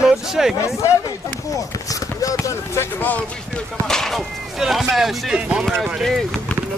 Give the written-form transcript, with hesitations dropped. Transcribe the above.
Know what to say, man. Y'all trying to protect the ball and we still come out. No. Mama ass shit. Mama ass kids.